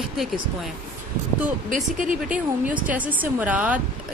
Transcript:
कहते किसको हैं? तो बेसिकली बेटे, होम्योस्टेसिस से मुराद